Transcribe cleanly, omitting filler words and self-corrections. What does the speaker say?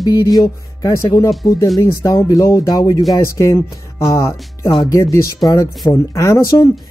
Video, guys, I'm gonna put the links down below, that way you guys can get this product from Amazon.